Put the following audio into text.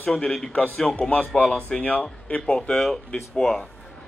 De l'éducation commence par l'enseignant et porteur d'espoir.